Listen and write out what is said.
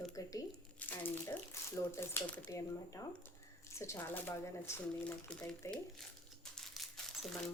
ఒకటి and lotus ఒకటి అనమాట. సో చాలా బాగా నచ్చింది నాకు ఇదైతే. సో మనం